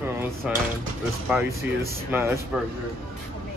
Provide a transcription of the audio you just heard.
You know what I'm saying? The spiciest smash burger.